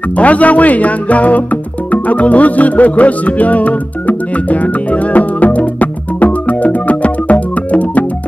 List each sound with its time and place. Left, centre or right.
0.2 s speech: left
1.9 s music: left